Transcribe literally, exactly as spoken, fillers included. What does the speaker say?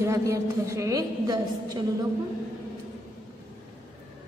ગુજરાતી અર્થ થશે દસ. ચલો લખો.